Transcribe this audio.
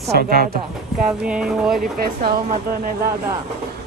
Salgada. Cá vem o olho e pesa uma tonelada.